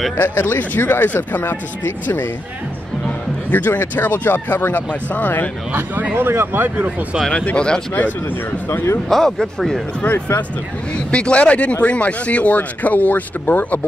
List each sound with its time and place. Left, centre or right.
0.5 s speech: left
3.4 s speech: left
5.7 s speech: right
6.1 s speech: right
7.5 s speech: centre
7.9 s speech: left
9.1 s speech: centre
10.0 s speech: left
11.1 s speech: left